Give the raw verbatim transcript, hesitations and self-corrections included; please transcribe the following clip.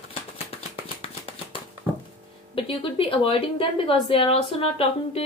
But you could be avoiding them because they are also not talking to